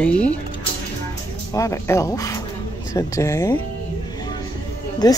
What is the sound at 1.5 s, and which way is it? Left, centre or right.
Speech, centre.